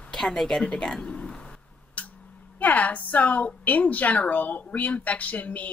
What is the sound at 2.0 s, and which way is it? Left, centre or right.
Music, left.